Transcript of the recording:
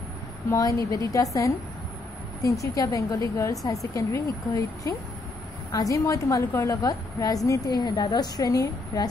মই Nivedita Sen, Tinsukia Bengali girls higher secondary শিক্ষয়িত্ৰী। আজি মই তোমালোকৰ লগত ৰাজনীতি দ্বাদশ শ্ৰেণীৰ।